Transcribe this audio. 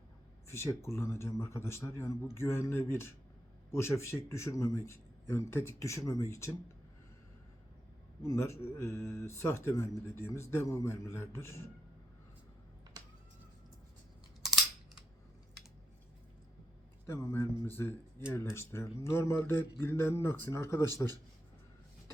Fişek kullanacağım arkadaşlar. Yani bu güvenli bir boşa fişek düşürmemek, yani tetik düşürmemek için bunlar sahte mermi dediğimiz demo mermilerdir. Demo mermimizi yerleştirelim. Normalde bilinenin aksine arkadaşlar,